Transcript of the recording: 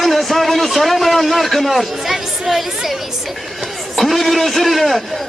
Hesabını soramayanlar kınar. Sen İsrail'i seviyorsun. Kuru bir özür ile.